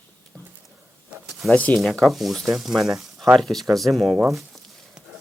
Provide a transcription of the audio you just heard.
Насіння капусти. В мене харківська зимова.